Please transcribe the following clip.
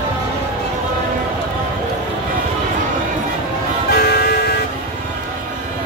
(no speech)